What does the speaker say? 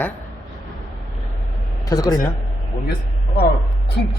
터적거리냐? 모르겠어. 아, 쿵.